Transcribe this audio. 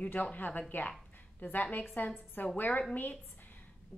You don't have a gap. Does that make sense? So where it meets,